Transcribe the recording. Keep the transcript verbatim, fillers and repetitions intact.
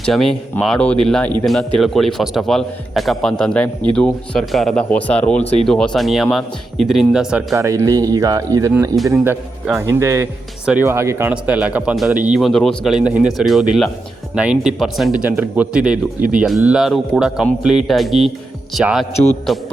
ಜಮೆ ಮಾಡೋದಿಲ್ಲ. ಇದನ್ನು ತಿಳ್ಕೊಳ್ಳಿ first of all. ಯಾಕಪ್ಪ ಅಂತಂದರೆ ಇದು ಸರ್ಕಾರದ ಹೊಸ ರೂಲ್ಸ್, ಇದು ಹೊಸ ನಿಯಮ. ಇದರಿಂದ ಸರ್ಕಾರ ಇಲ್ಲಿ ಈಗ ಇದನ್ನು ಇದರಿಂದ ಹಿಂದೆ ಸರಿಯುವ ಹಾಗೆ ಕಾಣಿಸ್ತಾ ಇಲ್ಲ. ಯಾಕಪ್ಪ ಅಂತಂದರೆ ಈ ಒಂದು ರೂಲ್ಸ್ಗಳಿಂದ ಹಿಂದೆ ಸರಿಯೋದಿಲ್ಲ. ನೈಂಟಿ ಪರ್ಸೆಂಟ್ ಜನರಿಗೆ ಗೊತ್ತಿದೆ ಇದು. ಇದು ಎಲ್ಲರೂ ಕೂಡ ಕಂಪ್ಲೀಟಾಗಿ ಚಾಚು ತಪ್ಪು.